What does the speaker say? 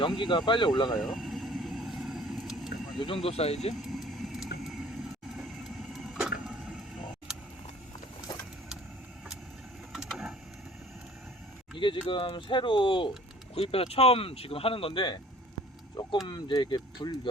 연기가 빨리 올라가요. 요 정도 사이즈? 이게 지금 새로 구입해서 처음 지금 하는 건데 조금 이제 이게 불.